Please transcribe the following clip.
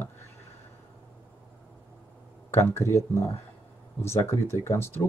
Конкретно в закрытой конструкции.